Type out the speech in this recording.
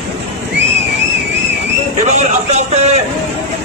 এবার আস্তে আস্তে।